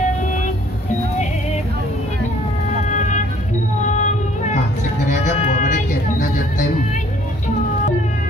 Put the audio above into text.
10 คะแนนครับหัวหมายเลข 7น่าจะเต็ม